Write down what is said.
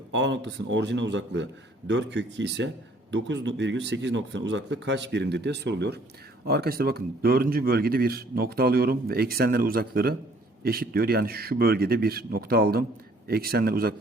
A noktasının orijine uzaklığı 4 kök 2 ise 9,8 noktasının uzaklığı kaç birimdir diye soruluyor. Arkadaşlar bakın, 4. bölgede bir nokta alıyorum ve eksenlere uzaklıkları eşit diyor. Yani şu bölgede bir nokta aldım. Eksenler uzaklığı.